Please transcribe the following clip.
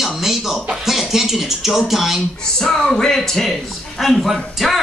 Amigo, pay attention, it's show time. So it is. And what